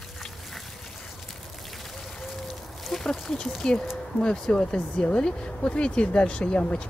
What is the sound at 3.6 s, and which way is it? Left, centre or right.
Speech, centre.